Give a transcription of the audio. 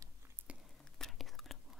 Tra gli lavori.